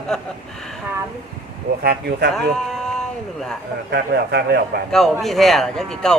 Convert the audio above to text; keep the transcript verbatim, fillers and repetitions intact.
ถาม โอ้คักอยู่คักอยู่ อ้ายลูกหล่ะ เออคักแล้วคักแล้วบาด เก้ามีแท้ล่ะจักสิเก้า